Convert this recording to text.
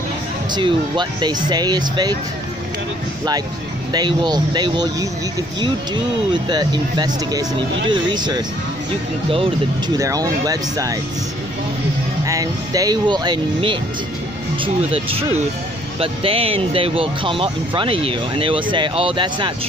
to what they say is fake. Like, if you do the investigation, if you do the research, you can go to their own websites and they will admit to the truth, but then they will come up in front of you and they will say, oh, that's not